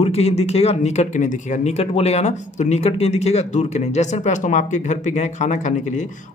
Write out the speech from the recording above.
के ही दिखेगा, निकट के नहीं दिखेगा। निकट बोलेगा ना तो निकट के ही दिखेगा, दूर के नहीं। जैसे प्यास तो हम आपके घर पे गए खाना खाने के लिए।